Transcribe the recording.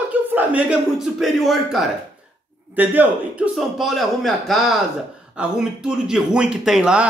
Que o Flamengo é muito superior, cara. Entendeu? E que o São Paulo arrume a casa, arrume tudo de ruim que tem lá.